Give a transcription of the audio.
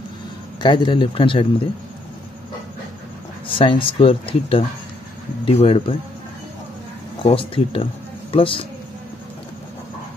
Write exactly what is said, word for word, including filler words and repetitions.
काय दिलं left hand साईडमध्ये? Sine square theta divide by cos theta plus.